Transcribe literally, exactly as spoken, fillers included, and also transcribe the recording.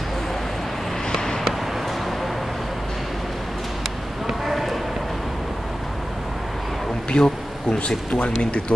Rompió conceptualmente todo.